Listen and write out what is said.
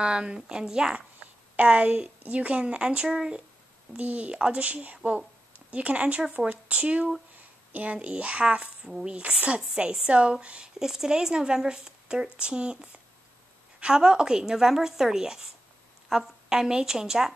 And yeah, you can enter the audition, well, you can enter for 2.5 weeks, let's say. So if today is November 13th, how about, okay, November 30th. I may change that.